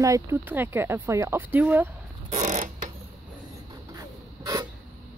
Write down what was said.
Naar je toe trekken en van je afduwen.